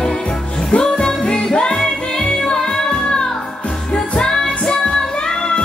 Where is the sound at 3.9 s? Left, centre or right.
Left.